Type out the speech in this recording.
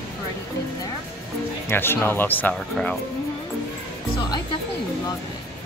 Already in there. Yeah, Chanel loves sauerkraut. So I definitely love it.